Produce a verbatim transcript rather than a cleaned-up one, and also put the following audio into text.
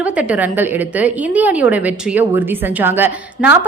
இருபத்தெட்டு ரன்கள் எடுத்து இந்திய அணியோட வெற்றியை உறுதி செஞ்சாங்க.